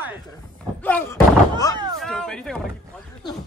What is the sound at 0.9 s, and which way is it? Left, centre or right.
Speech, centre.